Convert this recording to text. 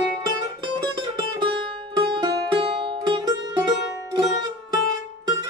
(no speech)